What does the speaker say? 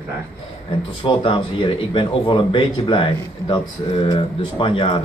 Krijgt. En tot slot, dames en heren, ik ben ook wel een beetje blij dat de Spanjaarden.